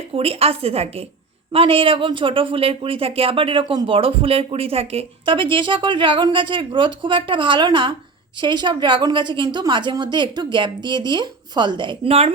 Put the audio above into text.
কুড়ি আসতে থাকে। মানে এরকম ছোট ফুলের কুড়ি থাকে, আবার এরকম বড় ফুলের কুড়ি থাকে। তবে যে সকল ড্রাগন গাছের গ্রোথ খুব একটা ভালো না, সেই সব ড্রাগন গাছে কিন্তু মাঝে মধ্যে একটু গ্যাপ দিয়ে দিয়ে ফল দেয়। নর্মাল।